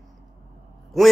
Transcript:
ဝင်